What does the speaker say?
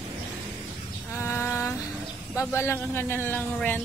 Baba lang ang kanilang rent.